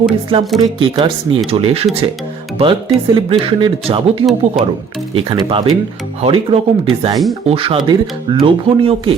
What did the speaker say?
ইসলামপুরে কেকার্স নিয়ে চলে এসেছে বার্থডে সেলিব্রেশনের যাবতীয় উপকরণ। এখানে পাবেন হরেক রকম ডিজাইন ও স্বাদের লোভনীয় কেক।